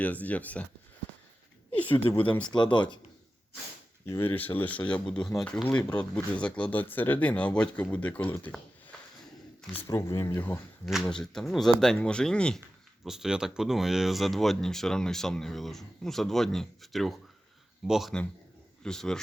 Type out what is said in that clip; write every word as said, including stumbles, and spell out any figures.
Є все. І сюди будемо складати. І вирішили, що я буду гнати угли, брат буде закладати середину, а батько буде колотити. І спробуємо його виложити там. Ну, за день може і ні. Просто я так подумав, я його за два дні все одно і сам не виложу. Ну, за два дні втрьох бахнем, плюс вершок.